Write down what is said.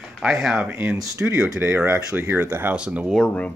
I have in studio today, or actually here at the house in the war room,